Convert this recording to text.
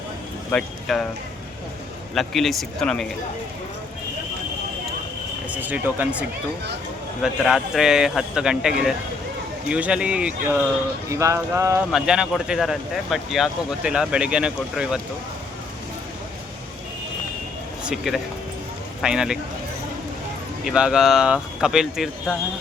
But ಲಕ್ಕಿಲಿ ಸಿಕ್ತು ನಮಗೆ. SSD token ಸಿಕ್ತು. ಇವತ್ತು ರಾತ್ರಿ 10 ಗಂಟೆಗಿದೆ. ಯೂಶಲಿ ಇವಾಗ ಮಧ್ಯಾಹ್ನ ಕೊಡ್ತಿದ್ದಾರಂತೆ, ಬಟ್ ಯಾಕೋ ಗೊತ್ತಿಲ್ಲ, ಬೆಳಿಗ್ಗೆನೇ ಕೊಟ್ಟರು ಇವತ್ತು. ಸಿಕ್ಕಿದೆ ಫೈನಲಿ. ಇವಾಗ ಕಪಿಲ್ ತೀರ್ಥ.